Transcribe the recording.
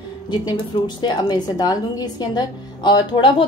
जितने भी फ्रूट्स थे अब मैं इसे डाल दूंगी इसके अंदर। और थोड़ा बहुत।